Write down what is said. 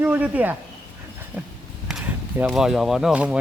อยู่อยู่เตี่ย อย่าบ่อย่าบ่เนาะ.